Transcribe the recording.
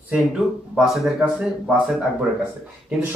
সেন্টু বাসেদের কাছে, বাসেদ আকবরের কাছে। কিন্তু।